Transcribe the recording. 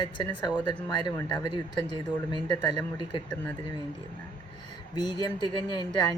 അച്ഛനും സഹോദരന്മാരുമുണ്ട്, അവർ യുദ്ധം ചെയ്തോളും എന്റെ തലമുടി കെട്ടുന്നതിന് വേണ്ടിയെന്നാണ്. വീര്യം തികഞ്ഞ എന്റെ.